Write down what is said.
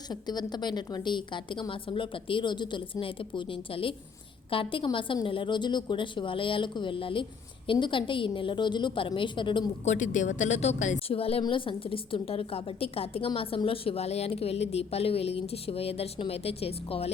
శక్తివంతమైనటువంటి ఈ కార్తీక మాసంలో ప్రతిరోజు తులసిని అయితే పూజించాలి. కార్తీక మాసం నెల రోజులు కూడా శివాలయాలకు వెళ్ళాలి. ఎందుకంటే ఈ నెల రోజులు పరమేశ్వరుడు ముక్కోటి దేవతలతో కలిసి శివాలయంలో సంచరిస్తుంటారు. కాబట్టి కార్తీక మాసంలో శివాలయానికి వెళ్ళి దీపాలు వెలిగించి శివయ్య దర్శనం అయితే చేసుకోవాలి.